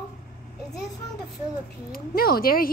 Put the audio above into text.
Is this from the Philippines? No, they're